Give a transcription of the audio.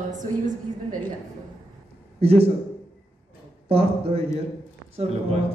So he's been very helpful. Vijay sir, Parth Dave here. Sir, Hello, Parth.